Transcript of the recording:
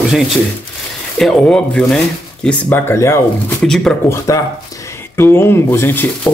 Gente, é óbvio, né, que esse bacalhau, eu pedi para cortar lombo, gente.